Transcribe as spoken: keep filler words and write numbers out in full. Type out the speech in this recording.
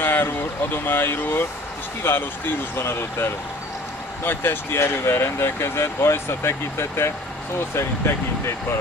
Adomáiról és kiváló stílusban adott elő. Nagy testi erővel rendelkezett, bajsza tekintete szó szerint tekintélyt.